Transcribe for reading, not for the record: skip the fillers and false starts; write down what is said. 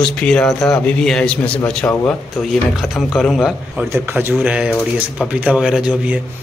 Juice P रहा था, अभी भी है इसमें से बचा हुआ, तो ये मैं ख़त्म करूँगा। और इधर खजूर है और ये सब पपीता वगैरह जो भी है।